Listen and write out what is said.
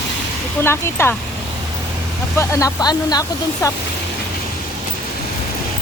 Hindi ko nakita. Napaano na ako dun sa.